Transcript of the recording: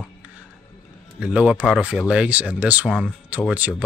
the lower part of your legs, and this one towards your